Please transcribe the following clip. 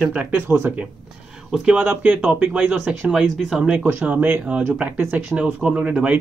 Practice हो सके। उसके बाद आपके टॉपिक वाइज और सेक्शन वाइज भी सामने क्वेश्चन हमें जो प्रैक्टिस सेक्शन है उसको हम लोग ने डिवाइड।